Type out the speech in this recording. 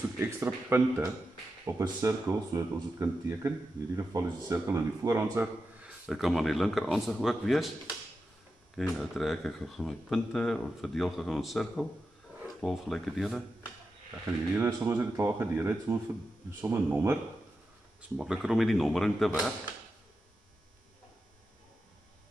Soek ekstra punte op 'n sirkel sodat ons dit kan teken. In hierdie geval is die sirkel aan die vooraansig. Dit kan maar aan die linkeransig ook wees. Okay, nou trek ek gou my punte, ons verdeel gou ons sirkel. 12 gelyke dele. Ek gaan hierdie ene sommer as ek klaar gedeel het, sommer nommer. Dit is makliker om met die nommering te werk.